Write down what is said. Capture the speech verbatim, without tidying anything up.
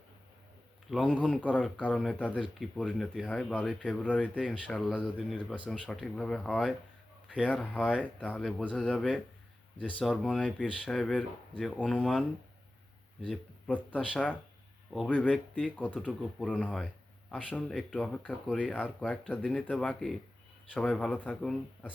লঙ্ঘন করার কারণে তাদের কি পরিণতি হয়। বারোই ফেব্রুয়ারিতে ইনশাআল্লাহ যদি নির্বাচন সঠিকভাবে হয়, ফেয়ার হয়, তাহলে বোঝা যাবে যে চরমোনাই পীর সাহেবের যে অনুমান, যে প্রত্যাশা, অভিব্যক্তি কতটুকু পূরণ হয়। আসুন একটু অপেক্ষা করি, আর কয়েকটা দিনই তো বাকি। সবাই ভালো থাকুন।